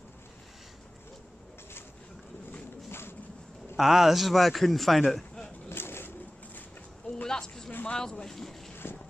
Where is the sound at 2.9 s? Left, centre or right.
Left.